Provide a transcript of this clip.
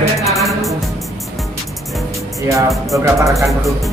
Ya, beberapa rekan produk.